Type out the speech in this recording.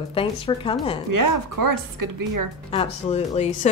Thanks for coming. Yeah, of course. It's good to be here. Absolutely.